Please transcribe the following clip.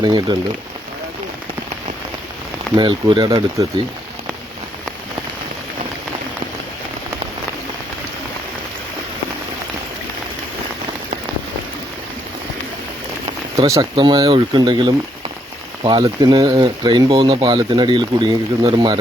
തുടങ്ങിയിട്ടുണ്ട്. മേൽക്കൂരയുടെ അടുത്തെത്തി. ഇത്ര ശക്തമായ ഒഴുക്കുണ്ടെങ്കിലും പാലത്തിന്, ട്രെയിൻ പോകുന്ന പാലത്തിനടിയിൽ കുടുങ്ങിയിരിക്കുന്ന ഒരു മരം.